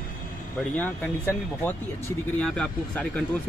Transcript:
बढ़िया कंडीशन भी बहुत ही अच्छी दिख रही है। यहाँ पे आपको सारे कंट्रोल्स।